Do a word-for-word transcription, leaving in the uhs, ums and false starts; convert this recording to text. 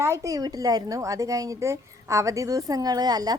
ആയിട്ട് ഈ വീട്ടിലായിരുന്നു. അത് കഴിഞ്ഞിട്ട് അവധി ദിവസങ്ങൾ അല്ലാത്ത.